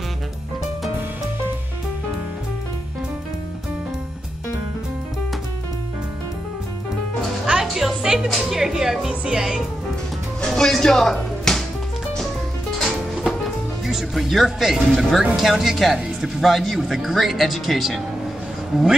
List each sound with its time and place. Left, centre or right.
7.6 s music: centre
8.4 s a woman's voice: centre
10.4 s music: centre
12.7 s music: centre
13.8 s speech: centre